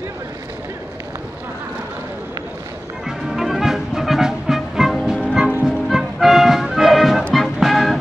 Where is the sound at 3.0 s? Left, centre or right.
Centre.